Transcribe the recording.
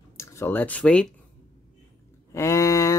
So let's wait. And